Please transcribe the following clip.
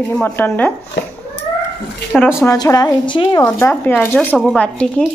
ମଟନରେ ରସୁଣ ଛଡ଼ା ହେଇଛି, ଅଦା ପିଆଜ ସବୁ ବାଟିକି।